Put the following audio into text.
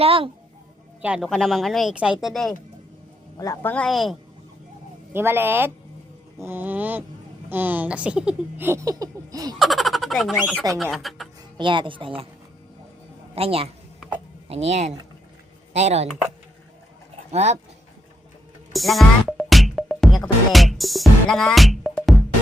Lang. Masyado ka namang ano eh, excited eh. Wala pa nga eh. Di maliit? Kasi. Tanya, ito Tanya. Bigyan natin si Tanya. Tanya. Tanya yan. Tyron. Up. Lang ha. Bigyan ko pa sila. Lang ha.